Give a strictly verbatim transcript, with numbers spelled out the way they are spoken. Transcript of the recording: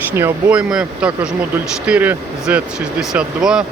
Обойми, також модуль чотири, Z шістдесят два.